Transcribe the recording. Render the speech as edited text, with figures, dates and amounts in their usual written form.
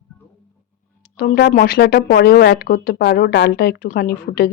তোমরা মশলাটা পরেও অ্যাড করতে পারো, ডালটা একটুখানি ফুটে।